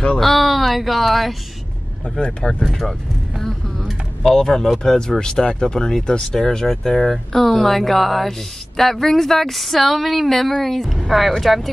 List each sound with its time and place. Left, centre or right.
0.2 s speech: centre
2.0 s speech: left
2.7 s speech: centre
4.2 s speech: centre
5.2 s speech: left; by 11.7 s centre